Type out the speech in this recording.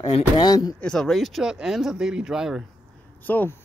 And it's a race truck and it's a daily driver. So.